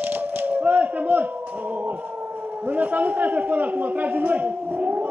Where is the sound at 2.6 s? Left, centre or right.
Right.